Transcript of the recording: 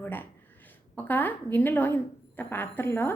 కూడా. ఒక గిన్నెలో ఇంత పాత్రలో.